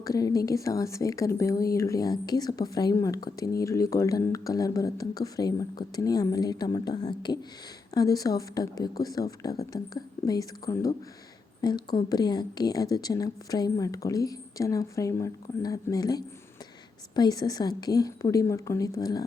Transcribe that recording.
ಒಗ್ಗರಣೆಗೆ ಸಾಸಿವೆ, ಕರಿಬೇವು, ಈರುಳ್ಳಿ ಹಾಕಿ ಸ್ವಲ್ಪ ಫ್ರೈ ಮಾಡ್ಕೊತೀನಿ. ಈರುಳ್ಳಿ ಗೋಲ್ಡನ್ ಕಲರ್ ಬರೋ ತನಕ ಫ್ರೈ ಮಾಡ್ಕೊತೀನಿ. ಆಮೇಲೆ ಟೊಮೊಟೊ ಹಾಕಿ ಅದು ಸಾಫ್ಟ್ ಆಗಬೇಕು. ಸಾಫ್ಟ್ ಆಗೋ ತನಕ ಬೇಯಿಸ್ಕೊಂಡು ಆಮೇಲೆ ಕೊಬ್ಬರಿ ಹಾಕಿ ಅದು ಚೆನ್ನಾಗಿ ಫ್ರೈ ಮಾಡ್ಕೊಳ್ಳಿ. ಚೆನ್ನಾಗಿ ಫ್ರೈ ಮಾಡ್ಕೊಂಡಾದಮೇಲೆ ಸ್ಪೈಸಸ್ ಹಾಕಿ ಪುಡಿ ಮಾಡ್ಕೊಂಡಿದ್ವಲ್ಲ.